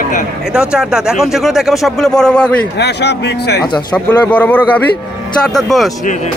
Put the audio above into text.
এটাও 4 দাঁত। এখন যেগুলো দেখাবো সবগুলো বড় গাভি। হ্যাঁ, সব বিগ সাইজ। আচ্ছা, সবগুলো বড় বড় গাভি, 4 দাঁত বয়স।